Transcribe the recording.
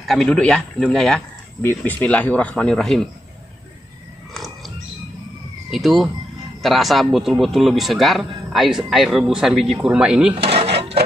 Kami duduk ya minumnya ya. Bismillahirrahmanirrahim. Itu terasa betul-betul lebih segar air rebusan biji kurma ini.